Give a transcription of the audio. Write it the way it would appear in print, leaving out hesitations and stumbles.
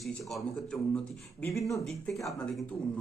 কর্মক্ষেত্রে উন্নতি, বিভিন্ন দিক থেকে আপনাদের কিন্তু উন্নতি।